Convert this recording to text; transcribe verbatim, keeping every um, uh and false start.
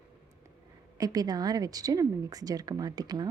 இப்போ இதை ஆற வச்சுட்டு நம்ம மிக்ஸி ஜாருக்கு மாற்றிக்கலாம்.